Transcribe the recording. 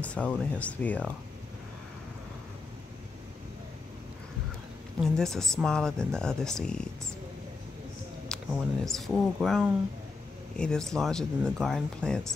Sowed in his field. And this is smaller than the other seeds. And when it is full grown, it is larger than the garden plants.